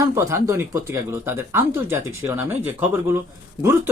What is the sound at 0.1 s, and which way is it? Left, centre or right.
Speech, centre.